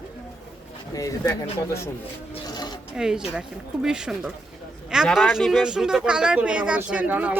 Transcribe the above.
এই যে দেখেন কত সুন্দর। এই যে দেখেন, খুবই সুন্দর, এত সুন্দর যারা নিবেন দ্রুত সুন্দর কালার পেয়ে যাচ্ছেন। দ্রুত।